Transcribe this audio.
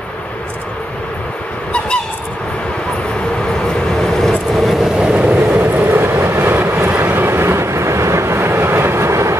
(no speech)